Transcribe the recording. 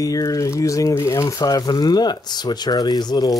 You're using the M5 nuts, which are these little